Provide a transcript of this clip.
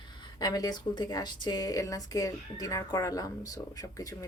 Amelia school থেকে আসছে, এলনাসকে dinner করালাম, সো সব কিছু।